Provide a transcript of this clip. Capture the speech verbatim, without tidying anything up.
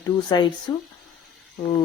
Two sides.